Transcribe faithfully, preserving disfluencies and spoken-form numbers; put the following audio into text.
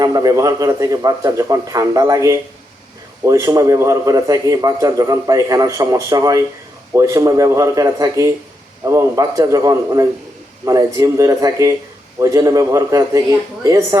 আমরা ব্যবহার করে থাকি বাচ্চার যখন ঠান্ডা লাগে ওই সময় ব্যবহার করে থাকি, বাচ্চার যখন পায়খানার সমস্যা হয় ওই সময় ব্যবহার করে থাকি, এবং বাচ্চা যখন অনেক মানে ঝিম ধরে থাকে ওই জন্য ব্যবহার করে থাকি। এছাড়া।